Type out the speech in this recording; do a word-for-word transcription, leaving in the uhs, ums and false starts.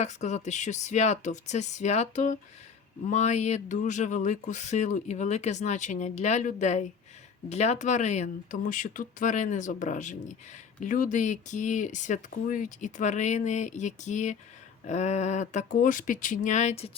Так сказати, що свято в це свято має дуже велику силу і велике значення для людей, для тварин, тому що тут тварини зображені, люди, які святкують, і тварини, які е, також підчиняються.